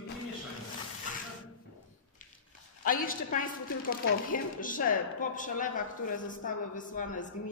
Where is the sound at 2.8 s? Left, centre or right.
Left.